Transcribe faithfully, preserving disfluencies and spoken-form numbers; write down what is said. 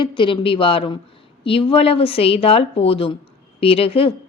திரும்பி வாரும். இவ்வளவு செய்தால் போதும். பிறகு.